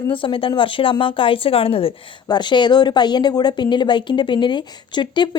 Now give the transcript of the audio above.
സമയത്താണ് വർഷയുടെ അമ്മ ആ കാഴ്ച കാണുന്നത്. വർഷ ഏതോ ഒരു പയ്യന്റെ കൂടെ പിന്നിൽ ബൈക്കിന്റെ പിന്നിൽ ചുറ്റി.